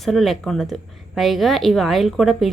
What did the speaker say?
అసలు లెక్క ఉండదు. పైగా ఇవి ఆయిల్ కూడా.